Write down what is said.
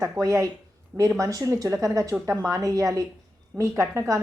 తక్కువయ్యాయి. మీరు మనుషుల్ని చులకనగా చూడటం మానేయాలి. మీ కట్న.